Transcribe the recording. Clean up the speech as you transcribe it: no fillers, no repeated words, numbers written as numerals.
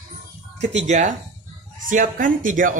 Ketiga, siapkan 3